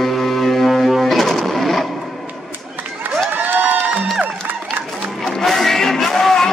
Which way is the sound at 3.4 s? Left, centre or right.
Right.